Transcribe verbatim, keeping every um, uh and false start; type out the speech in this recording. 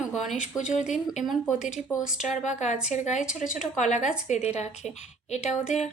গণেশ পুজোর দিন এমন প্রতিটি পোস্টার বা গাছের গায়ে ছোট ছোট কলা গাছ বেঁধে রাখে। এটা ওদের।